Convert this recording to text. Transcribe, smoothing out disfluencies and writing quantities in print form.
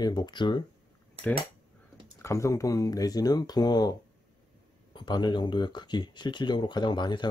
목줄에 감성돔 내지는 붕어 바늘 정도의 크기, 실질적으로 가장 많이